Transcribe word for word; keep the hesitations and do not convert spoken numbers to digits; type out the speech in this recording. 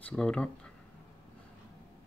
To load up.